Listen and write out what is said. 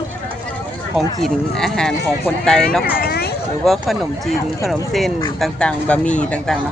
ของกิ๋นอาหารของคนไตเนาะ หรือว่าขนมจีน ขนมเส้นต่างๆ บะหมี่ต่างๆ เนาะ